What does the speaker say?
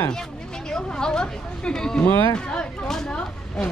Mưa đấy.